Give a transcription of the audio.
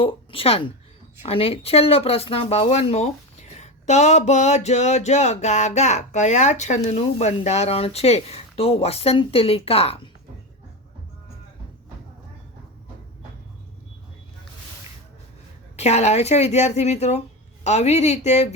છંદ. અને છેલ્લો પ્રશ્ન 52મો, ત ભ જ જ ગા ગા કયા છંદનું બંધારણ છે? તો વસંતલિકા. ખ્યાલ આવે છે વિદ્યાર્થી મિત્રો? આવી રીતે.